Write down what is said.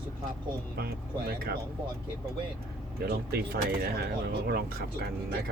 สุภาพงศ์ ปั๊บ แขวง นะครับ หนองบอนเขตประเวศ เดี๋ยวลองตีไฟนะฮะแล้วก็ลองขับกันนะครับ